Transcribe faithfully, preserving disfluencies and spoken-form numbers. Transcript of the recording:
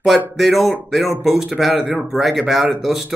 But they don't they don't boast about it. They don't brag about it. They'll still